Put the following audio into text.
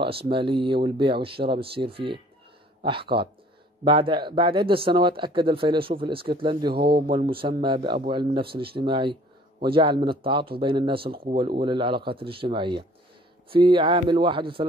الرأسمالية والبيع والشراء بتصير في أحقاد. بعد عدة سنوات أكد الفيلسوف الإسكتلندي هوم والمسمى بأبو علم النفس الاجتماعي، وجعل من التعاطف بين الناس القوة الأولى للعلاقات الاجتماعية. في عام